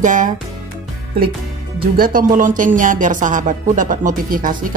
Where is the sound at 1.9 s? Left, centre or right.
Right.